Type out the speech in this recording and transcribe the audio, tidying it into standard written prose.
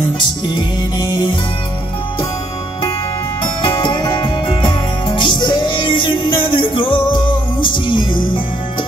Staying in. 'Cause there's another ghost here.